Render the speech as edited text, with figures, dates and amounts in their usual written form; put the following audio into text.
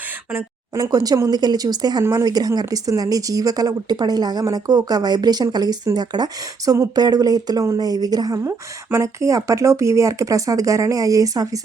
మనం కొంచెం ముందుకెళ్ళి చూస్తే హనుమాన్ విగ్రహం కనిపిస్తుందండి. జీవకళ ఉట్టిపడేలాగా మనకు ఒక వైబ్రేషన్ కలిగిస్తుంది అక్కడ. సో 30 అడుగుల ఎత్తులో ఉన్న ఈ విగ్రహము మనకి అప్పట్లో PVRK Prasad గారు అని IAS officer.